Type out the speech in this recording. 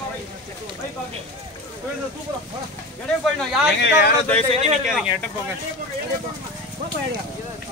யாரும் தயவு செஞ்சு நிக்காதீங்க, எட்ட போங்க.